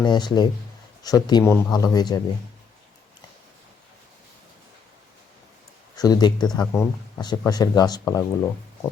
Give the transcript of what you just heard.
আসলে সত্যি মন ভালো হয়ে যাবে। শুধু দেখতে থাকুন আশেপাশের গাছপালাগুলো।